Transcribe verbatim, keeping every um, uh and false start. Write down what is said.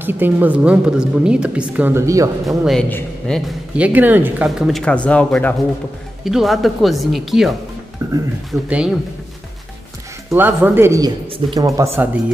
Aqui tem umas lâmpadas bonitas piscando ali, ó. É um L E D, né? E é grande, cabe cama de casal, guarda-roupa. E do lado da cozinha aqui, ó, eu tenho lavanderia. Isso daqui é uma passadeira.